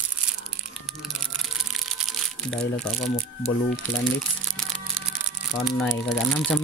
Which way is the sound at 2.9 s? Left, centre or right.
Left.